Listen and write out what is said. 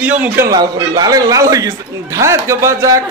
দিও মুখখান লাল করে, লালে লাল হয়ে গেছে। ঢাক বাজা।